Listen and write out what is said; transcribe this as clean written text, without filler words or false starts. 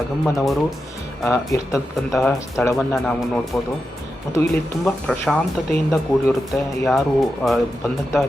ನಾಗಮ್ಮನವರು ಇರ್ತಕ್ಕಂತಹ ಸ್ಥಳವನ್ನು ನಾವು ನೋಡ್ಬೋದು. ಮತ್ತು ಇಲ್ಲಿ ತುಂಬ ಪ್ರಶಾಂತತೆಯಿಂದ ಕೂಡಿರುತ್ತೆ. ಯಾರು ಬಂದಂತಹ.